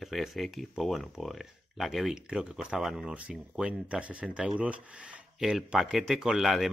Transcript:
RFX, pues bueno, pues la que vi, creo que costaban unos 50, 60 euros el paquete con la de